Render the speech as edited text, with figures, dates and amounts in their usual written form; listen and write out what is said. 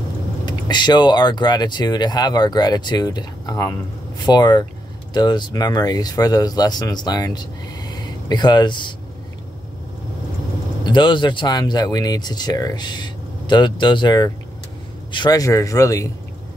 Show our gratitude, have our gratitude for those memories, for those lessons learned, because those are times that we need to cherish. Those are treasures, really.